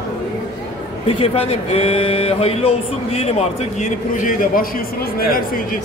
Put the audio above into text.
Peki efendim, hayırlı olsun diyelim artık. Yeni projeye de başlıyorsunuz. Neler söyleyeceksiniz?